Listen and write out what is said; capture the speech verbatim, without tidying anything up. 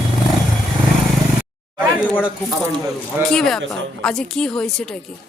কি ব্যাপার, আজকে কি হয়েছেটা কি?